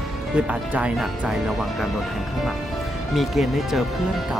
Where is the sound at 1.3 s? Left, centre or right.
Centre.